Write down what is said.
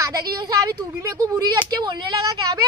दादा की जैसे अभी तू भी मेरे को बुरी जात के बोलने लगा क्या बे?